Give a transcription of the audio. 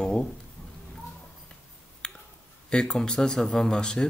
Et comme ça, ça va marcher.